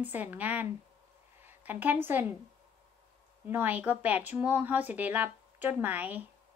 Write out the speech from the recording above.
เซิลงาน คันแคนเซิลน้อยกว่า 8 ชั่วโมง เฮาสิได้รับจดหมาย